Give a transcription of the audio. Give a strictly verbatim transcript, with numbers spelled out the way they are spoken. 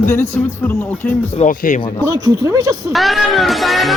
Deniz Simit Fırını okey misin? Okeyim ona. Buradan kültüre mi yiyeceğiz?